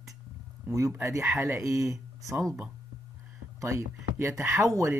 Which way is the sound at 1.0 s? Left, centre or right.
Right.